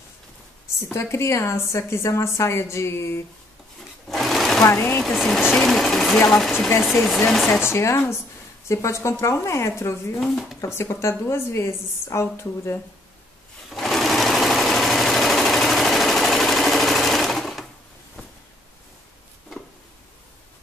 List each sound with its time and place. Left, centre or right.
0.9 s a woman's voice: left
4.1 s sewing machine: centre
4.6 s speech: left
5.0 s speech: centre
7.6 s a woman's voice: left
10.2 s speech: centre
10.6 s a woman's voice: left
13.7 s sewing machine: centre